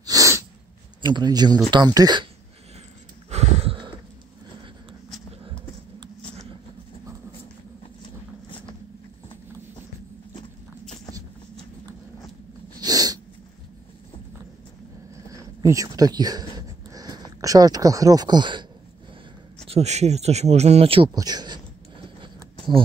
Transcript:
Dobra, idziemy do tamtych. Widzicie, po takich krzaczkach, rowkach coś można naciupać. O.